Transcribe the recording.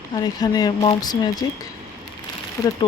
আর এখানে moms magic, ওটা।